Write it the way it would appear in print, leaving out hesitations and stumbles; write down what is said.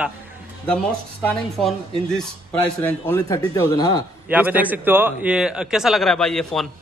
The most stunning phone in this price range, only 30,000। हाँ, यहाँ पे देख सकते हो, ये कैसा लग रहा है भाई ये फोन?